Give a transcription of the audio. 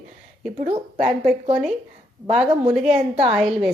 ఇప్పుడు ప్యాన్ పెట్టుకొని బాగా మునిగేంత ఆయిల్.